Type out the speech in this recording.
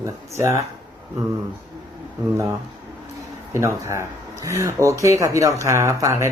นะจ๊ะ เนาะ พี่น้องค่ะ โอเคค่ะพี่น้องค่ะฝาก